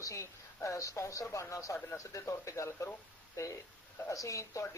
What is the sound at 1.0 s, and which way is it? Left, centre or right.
Speech, left.